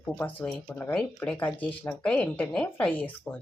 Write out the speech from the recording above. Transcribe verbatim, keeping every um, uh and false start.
ఉప్పు పసుపు వేయకుండా ఇప్పుడే కట్ చేసినాక వెంటనే ఫ్రై చేసుకోవచ్చు.